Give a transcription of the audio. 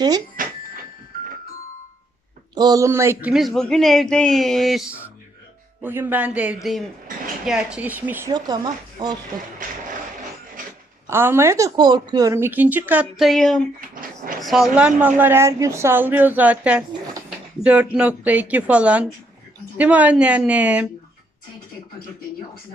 Oğlumla ikimiz bugün evdeyiz. Bugün ben de evdeyim. Gerçi işmiş yok ama olsun. Almaya da korkuyorum. İkinci kattayım. Sallar mallar her gün sallıyor zaten. 4.2 falan. Değil mi anneannem? Tek tek paketleniyor.